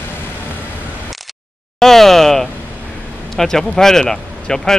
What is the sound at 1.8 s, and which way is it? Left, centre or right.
Speech, centre.